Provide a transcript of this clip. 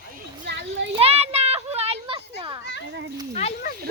না, আইল মাছ না, আইল মাছ।